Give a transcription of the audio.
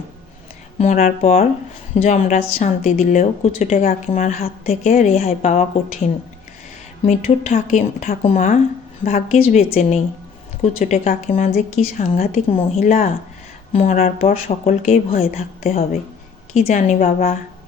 মরার পর যমরাজ শান্তি দিলেও কুচুটে কাকিমার হাত থেকে রেহাই পাওয়া কঠিন। মিঠুর ঠাকুমা ভাগ্যিস বেঁচে নেই। কুচুটে কাকিমা যে কি সাংঘাতিক মহিলা, মরার পর সকলকেই ভয়ে থাকতে হবে। কি জানি বাবা।